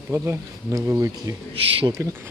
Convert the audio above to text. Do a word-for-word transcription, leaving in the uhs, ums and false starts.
Правда, невеликий шопінг.